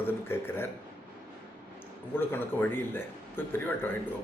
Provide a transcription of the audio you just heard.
கேட்குறார். உங்களுக்கு எனக்கு வழி இல்லை, போய் பெரியவாட்ட வாங்கிட்டு.